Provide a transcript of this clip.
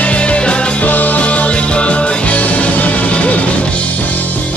I'm falling for you.